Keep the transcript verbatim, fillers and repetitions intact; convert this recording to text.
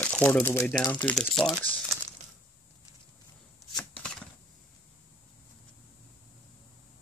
A quarter of the way down through this box.